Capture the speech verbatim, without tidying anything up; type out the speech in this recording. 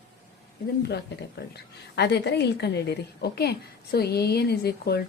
ಇದನ್ನು ಬ್ರಾಕೆಟ್ ಹಾಕೊಳ್ರಿ. ಅದೇ ಥರ ಇಲ್ಲಿ ಕಂಡುಹಿಡೀರಿ. Okay, so a n is equal.